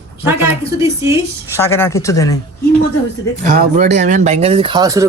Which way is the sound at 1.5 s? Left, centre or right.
Centre.